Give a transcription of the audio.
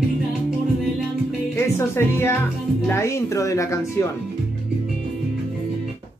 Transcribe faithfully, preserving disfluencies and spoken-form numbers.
Eso sería la intro de la canción.